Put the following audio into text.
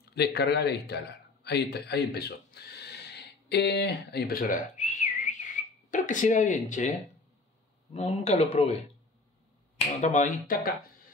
Descargar e instalar. Ahí está, ahí empezó. Ahí empezó la... Espero que se vea bien, che. No, nunca lo probé. No, estamos ahí, taca.